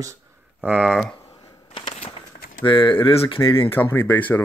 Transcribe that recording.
It is a Canadian company based out of